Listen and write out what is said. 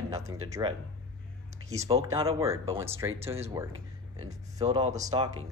Nothing to dread. He spoke not a word, but went straight to his work, and filled all the stockings.